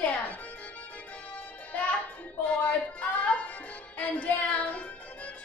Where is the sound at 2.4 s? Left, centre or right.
Left.